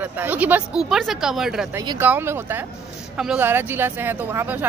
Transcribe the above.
रहता है, क्योंकि बस ऊपर से कवर्ड रहता है। ये गांव में होता है, हम लोग आरा जिला से हैं तो वहाँ पर।